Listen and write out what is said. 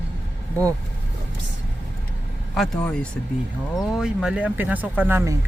Bo. Oops. Ito is a B. Oy, mali ang pinasukan namin.